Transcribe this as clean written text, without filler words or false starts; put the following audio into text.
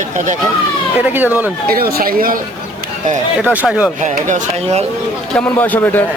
দেখেন। এটা কি জাত বলেন? এটাও শাহিওয়াল। হ্যাঁ। এটা শাহিওয়াল। হ্যাঁ, এটাও শাহিওয়াল। কেমন বয়স হবে এটা?